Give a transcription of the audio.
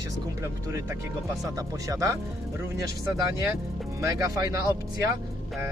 Się z kumplem, który takiego Passata posiada, również w sedanie, mega fajna opcja.